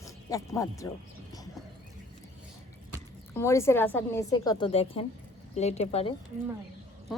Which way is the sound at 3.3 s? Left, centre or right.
Centre.